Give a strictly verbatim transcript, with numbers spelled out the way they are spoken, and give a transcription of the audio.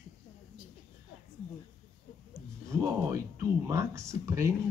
Vuoi tu, Max, prendere